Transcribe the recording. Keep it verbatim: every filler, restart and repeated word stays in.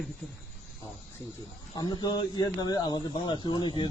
ভিতরে। আমরা তো ইয়ের নামে আমাদের বাংলাদেশে অনেকে।